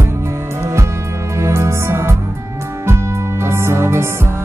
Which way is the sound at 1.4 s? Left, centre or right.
Right.